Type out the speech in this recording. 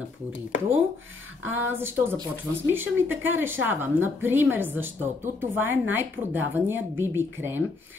Пурито. Защо започвам с Миша? Ми така решавам. Например, защото това е най-продаваният BB крем.